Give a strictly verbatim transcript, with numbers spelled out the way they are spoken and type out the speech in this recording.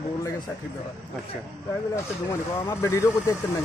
বউর লাগে চাকরি দেওয়া। আচ্ছা। তাই বলে আচ্ছা দুমানি আমার বেডিরও করতে পারতেন না।